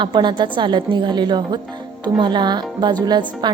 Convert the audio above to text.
आपण आता चालत निघालेलो आहोत. तुम्हाला बाजूलाच.